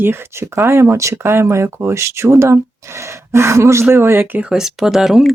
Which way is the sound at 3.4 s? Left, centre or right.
Right.